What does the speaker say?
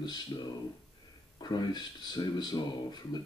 The snow. Christ save us all from a